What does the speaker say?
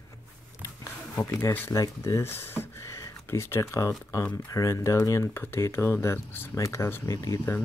Hope you guys like this. Please check out Arendellian Potato. That's my classmate Ethan.